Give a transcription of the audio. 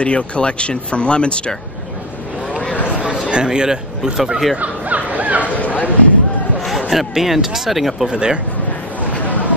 Video collection from Leominster. And we got a booth over here. And a band setting up over there.